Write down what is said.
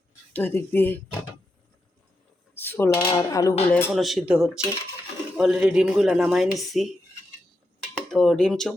তো এদিক দিয়ে ছোলা আর আলুগুলো এখনও সিদ্ধ হচ্ছে। অলরেডি ডিমগুলো নামাই নিচ্ছি। তো ডিম চপ।